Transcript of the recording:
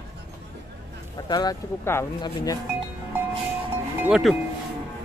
Padahal cukup kalem kambingnya. Waduh.